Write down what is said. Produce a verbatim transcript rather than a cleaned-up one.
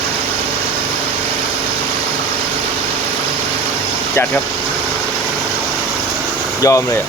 จัดครับ ยอมเลยอะ